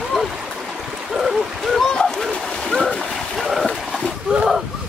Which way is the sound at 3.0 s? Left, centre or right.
Centre.